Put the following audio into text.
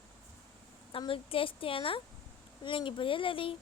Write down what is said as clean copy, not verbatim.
நம்மளுக்கு டேஸ்டியான முள்ளங்கி பொரியல் ரெடி.